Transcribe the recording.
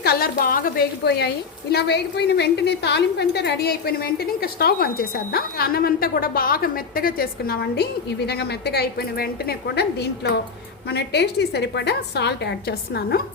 Colour బాగా వేగిపోయాయి. ఇలా వేగిపోయిన వెంటనే తాలింపు అంతా రెడీ అయిపోయిన వెంటనే ఇంకా స్టవ్ బంద్ చేసేద్దాం. అన్నం అంతా కూడా బాగా మెత్తగా చేసుకున్నామండి. ఈ విధంగా మెత్తగా అయిపోయిన వెంటనే కూడా దీంట్లో మన టేస్టీ సరిపడా సాల్ట్ యాడ్ చేస్తున్నాను.